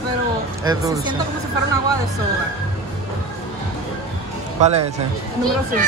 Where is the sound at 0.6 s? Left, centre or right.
Centre.